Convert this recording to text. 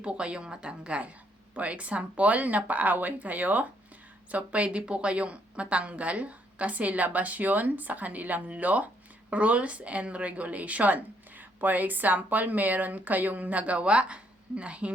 Po kayong matanggal. For example, napaaway kayo. So, pwede po kayong matanggal kasi labas yon sa kanilang law, rules, and regulation. For example, meron kayong nagawa na